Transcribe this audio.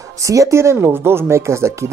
Si ya tienen los dos mechas de aquí.